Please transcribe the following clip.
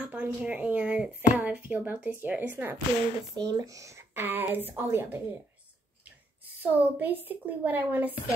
Hop on here and say how I feel about this year. It's not feeling the same as all the other years. So basically what I want to say.